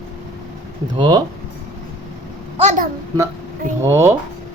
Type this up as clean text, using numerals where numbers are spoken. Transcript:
ধ। অধম। না, ধ।